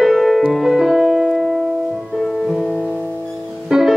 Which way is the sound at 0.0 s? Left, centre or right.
Centre.